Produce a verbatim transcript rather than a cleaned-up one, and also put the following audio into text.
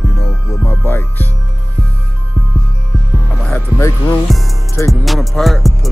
You know, with my bikes. I'm gonna have to make room, take one apart, put